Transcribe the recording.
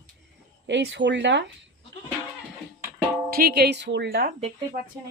এই শোল্ডার, ঠিক এই শোল্ডার দেখতেই পাচ্ছেন।